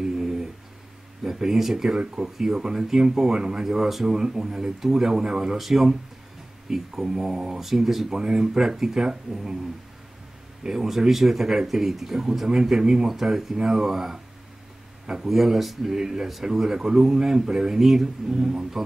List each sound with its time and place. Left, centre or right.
0.0 s dog: centre
1.2 s speech: centre
5.6 s speech: centre
7.6 s speech: centre
10.6 s speech: centre
15.2 s speech: centre
18.3 s speech: centre